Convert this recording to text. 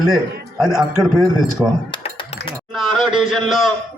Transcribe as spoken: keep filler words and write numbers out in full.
అని అక్కడ పేరు తెచ్చుకోవాలి. ఆరో డివిజన్లో.